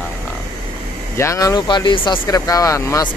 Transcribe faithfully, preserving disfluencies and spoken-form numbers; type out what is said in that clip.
Jangan lupa di subscribe kawan, Mas.